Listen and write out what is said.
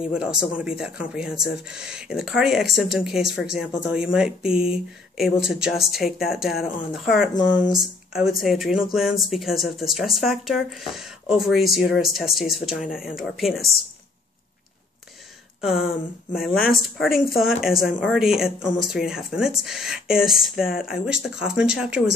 You would also want to be that comprehensive. In the cardiac symptom case, for example, though, you might be able to just take that data on the heart, lungs, I would say adrenal glands because of the stress factor, ovaries, uterus, testes, vagina, and or penis. My last parting thought, as I'm already at almost 3.5 minutes, is that I wish the Kaufman chapter was